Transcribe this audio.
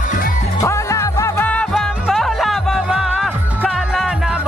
भोला बाबा बम भोला बाबा काला ना।